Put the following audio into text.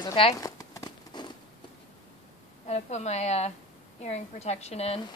Okay? Gotta put my hearing protection in.